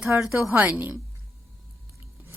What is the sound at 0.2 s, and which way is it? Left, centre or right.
Speech, centre.